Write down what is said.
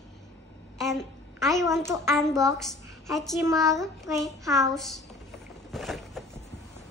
And I want to unbox Hatchimal Playhouse.